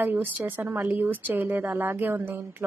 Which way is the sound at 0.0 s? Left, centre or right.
Right.